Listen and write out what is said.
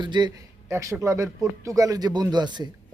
যে 100 ক্লাবের পর্তুগালের যে বন্ধু আছে।